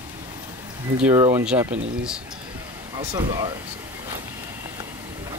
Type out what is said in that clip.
Euro and Japanese. I also have the RX.